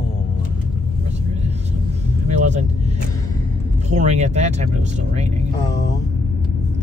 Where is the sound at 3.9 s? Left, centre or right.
Centre.